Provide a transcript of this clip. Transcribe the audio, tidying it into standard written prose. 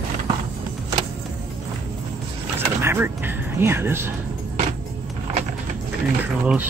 Is that a Maverick? Yeah, it is. Green Cross.